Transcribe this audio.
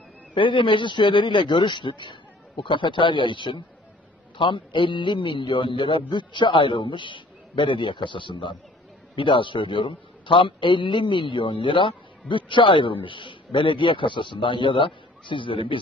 Belediye meclis üyeleriyle görüştük. Bu kafeterya için tam 50 milyon lira bütçe ayrılmış belediye kasasından. Bir daha söylüyorum. Tam 50 milyon lira bütçe ayrılmış belediye kasasından ya da sizlerin.